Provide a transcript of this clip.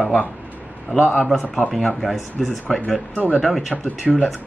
Wow, a lot of Abras are popping up, guys. This is quite good. So we're done with chapter 2. Let's